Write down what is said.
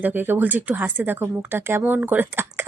দেখো একে বলছি একটু হাসতে, দেখো মুখটা কেমন করে তাকায়।